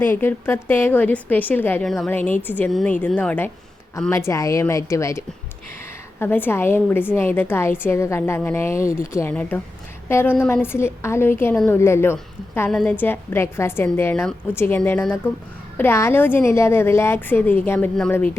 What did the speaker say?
ഒരു പ്രത്യേക ഒരു സ്പെഷ്യൽ കാര്യമാണ്. നമ്മൾ എണീച്ച് ചെന്ന് ഇരുന്നോടെ അമ്മ ചായയുമായിട്ട് വരും. അപ്പോൾ ചായയും കുടിച്ച് ഞാൻ ഇത് കാഴ്ചയൊക്കെ കണ്ട് അങ്ങനെ ഇരിക്കുകയാണ് കേട്ടോ. വേറെ ഒന്നും മനസ്സിൽ ആലോചിക്കാനൊന്നുമില്ലല്ലോ. കാരണം എന്താ വെച്ചാൽ ബ്രേക്ക്ഫാസ്റ്റ് എന്ത് ചെയ്യണം, ഉച്ചയ്ക്ക് എന്ത് ചെയ്യണം എന്നൊക്കെ ഒരു ആലോചന ഇല്ലാതെ റിലാക്സ് ചെയ്തിരിക്കാൻ പറ്റും നമ്മൾ വീട്ടിൽ.